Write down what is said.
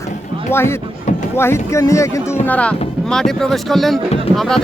ওয়াহিদকে নিয়ে কিন্তু ওনারা মাঠে প্রবেশ করলেন। আমরা।